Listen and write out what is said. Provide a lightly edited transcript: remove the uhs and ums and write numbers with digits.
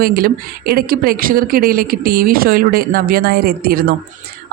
എങ്കിലും ഇടയ്ക്ക് പ്രേക്ഷകർക്കിടയിലേക്ക് TV ഷോയിലൂടെ നവ്യ നായർ എത്തിയിരുന്നു.